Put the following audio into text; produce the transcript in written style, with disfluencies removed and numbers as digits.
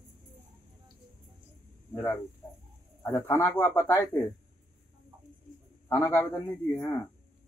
मेरा भी है। अच्छा, थाना को आप बताए थे? थाना का आवेदन नहीं दिए हैं?